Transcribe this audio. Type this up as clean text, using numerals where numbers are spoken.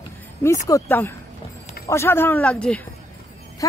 Miss করতাম। অসাধারণ লাগছে।